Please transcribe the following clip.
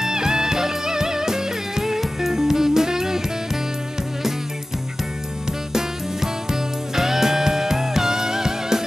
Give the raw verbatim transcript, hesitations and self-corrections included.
(no speech)